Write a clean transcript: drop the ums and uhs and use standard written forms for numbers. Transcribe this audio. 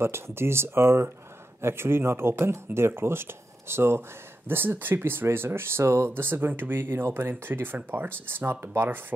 But these are actually not open, they're closed. So this is a three-piece razor. So this is going to be, open in three different parts. It's not butterfly.